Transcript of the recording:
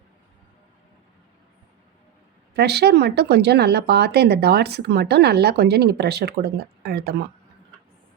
Pressure மட்டும் கொஞ்சம் நல்லா பார்த்து இந்த டாட்ஸுக்கு மட்டும் நல்லா கொஞ்சம் நீங்கள் ப்ரெஷர் கொடுங்க அழுத்தமாக.